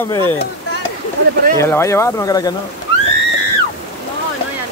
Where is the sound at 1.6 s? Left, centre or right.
Centre.